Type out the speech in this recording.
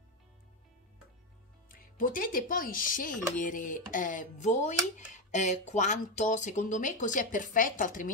Potete poi scegliere voi quanto, secondo me così è perfetto, altrimenti.